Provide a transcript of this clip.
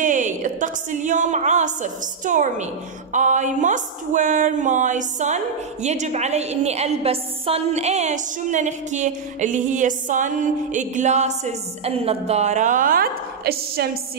الطقس اليوم عاصف، stormy. I must wear my sun، يجب علي إني ألبس sun إيش؟ شو بدنا نحكي؟ اللي هي sun glasses، النظارات الشمسية.